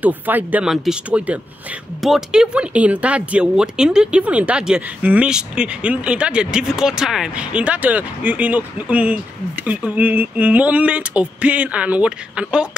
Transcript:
To fight them and destroy them. But even in that their what, even in that their mist, in that their difficult time, in that moment of pain and what and all.